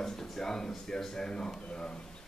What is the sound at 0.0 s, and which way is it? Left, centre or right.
Speech, centre.